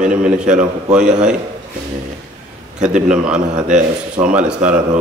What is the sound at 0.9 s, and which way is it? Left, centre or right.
Speech, centre.